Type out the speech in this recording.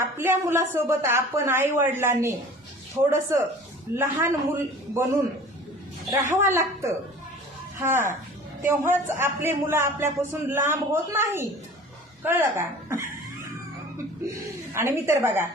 आपल्या मुलासोबत आपण आई वडिलांनी थोडंसं लहान मूल बनून राहावं लागतं. हां, तेव्हाच आपले मुलं आपल्यापासून लांब होत नाहीत. कळलं का? आणि मी तर बघा.